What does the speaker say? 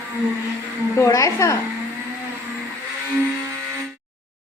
ઢોળાય છે.